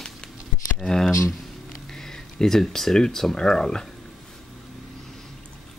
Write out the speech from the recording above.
Det typ ser ut som öl.